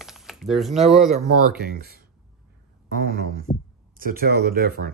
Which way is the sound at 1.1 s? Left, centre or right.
Right.